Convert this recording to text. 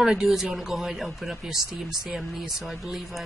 Want to do is you want to go ahead and open up your SteamCMD. So I believe I